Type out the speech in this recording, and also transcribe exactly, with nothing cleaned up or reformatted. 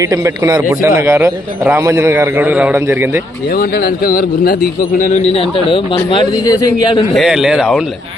Meeting పెట్టుకున్నారు. బుడ్డన్న గారు, రామంజన గారు కూడా రావడం జరిగింది. ఏమంటాడు అందుకే మరి గురునాథ్ దిగిపోకుండా నేను అంటాడు, మన మాట తీసేసి ఇంకేడు. ఏ లేదు, అవునులే.